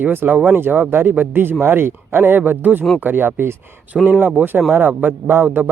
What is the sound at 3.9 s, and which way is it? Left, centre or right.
Speech, centre.